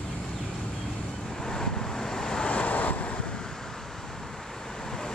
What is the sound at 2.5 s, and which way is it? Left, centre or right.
Vehicle, left.